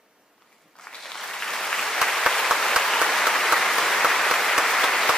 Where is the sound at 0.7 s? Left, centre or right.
Left.